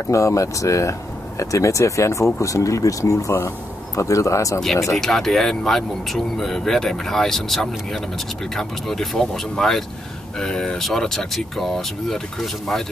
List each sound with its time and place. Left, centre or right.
0.0 s speech: left
4.9 s speech: centre